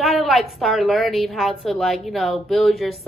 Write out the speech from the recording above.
Gotta like start learning how to like, you know, build yourself.